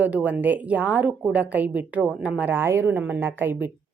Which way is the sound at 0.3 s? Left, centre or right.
Right.